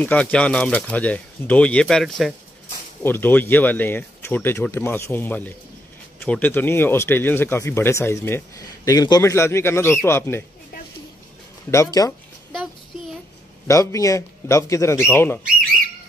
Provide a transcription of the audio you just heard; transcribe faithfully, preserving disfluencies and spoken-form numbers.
इनका क्या नाम रखा जाए? दो ये पैरट्स हैं और दो ये वाले हैं, छोटे छोटे मासूम वाले। छोटे तो नहीं, ऑस्ट्रेलियन से काफ़ी बड़े साइज़ में है, लेकिन कमेंट लाजमी करना दोस्तों आपने। डव क्या? डव भी है। डव भी है। डव किधर है, दिखाओ ना।